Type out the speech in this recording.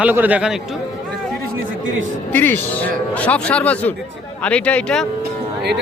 ভালো করে দেখান একটু। 30 নিচে 30। 30, সব সার বাছুর। আর এটা এটা? এটা।